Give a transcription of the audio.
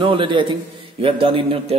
Already, I think you have done in your 10.